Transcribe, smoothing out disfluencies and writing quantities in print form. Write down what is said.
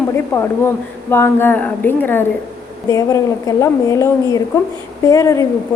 பாடுவோம் வாங்க அப்படிங்கிறாரு. தேவர்களுக்கெல்லாம் மேலோங்கி இருக்கும் பேரறிவு.